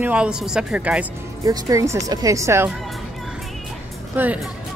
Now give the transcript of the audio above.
Knew all this was up here, guys. You're experiencing this. Okay, so, but.